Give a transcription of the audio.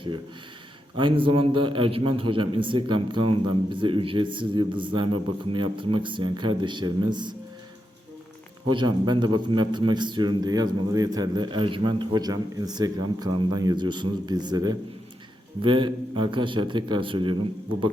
Aynı zamanda Ercüment Hocam Instagram kanalından bize ücretsiz yıldızname bakımı yaptırmak isteyen kardeşlerimiz, "Hocam, ben de bakım yaptırmak istiyorum." diye yazmaları yeterli. Ercüment Hocam Instagram kanalından yazıyorsunuz bizlere. Ve arkadaşlar, tekrar söylüyorum. Bu